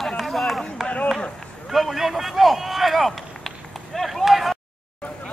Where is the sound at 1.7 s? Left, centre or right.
Centre.